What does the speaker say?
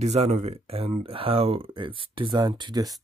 Design of it and how it's designed to just